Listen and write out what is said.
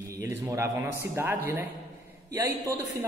Eles moravam na cidade, né? E aí todo final